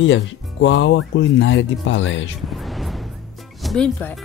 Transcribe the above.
Qual a culinária de Palejo? Bem, pai,